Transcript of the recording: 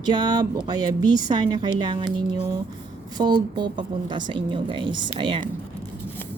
Job o kaya visa na kailangan ninyo, fold po papunta sa inyo, guys. Ayan.